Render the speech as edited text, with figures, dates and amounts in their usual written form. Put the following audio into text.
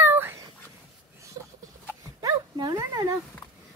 No, no, no, no, no.